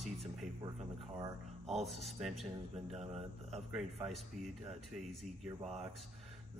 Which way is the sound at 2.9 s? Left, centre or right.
Centre.